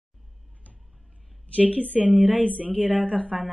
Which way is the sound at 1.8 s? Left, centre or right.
Right.